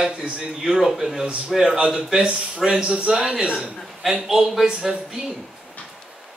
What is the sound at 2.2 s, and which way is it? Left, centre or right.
A man's voice, right.